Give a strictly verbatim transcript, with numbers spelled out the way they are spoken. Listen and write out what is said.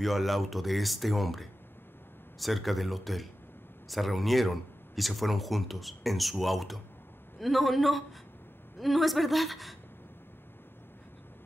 Al auto de este hombre cerca del hotel. Se reunieron y se fueron juntos en su auto. No, no. No es verdad.